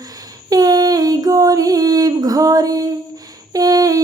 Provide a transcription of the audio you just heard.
এই গরিব ঘরে এই।